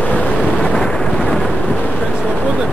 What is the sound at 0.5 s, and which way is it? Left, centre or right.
Thunder, centre.